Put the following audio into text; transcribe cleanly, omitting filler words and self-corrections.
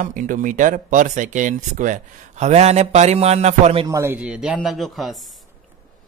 Into meter per second square. હવે આને પરિમાણના ફોર્મેટમાં લઈ જઈએ, ધ્યાન રાખજો ખાસ.